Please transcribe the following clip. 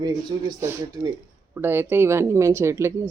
మీకు చూపిస్తా చెట్టుని. ఇప్పుడైతే ఇవన్నీ మేము చెట్లకి.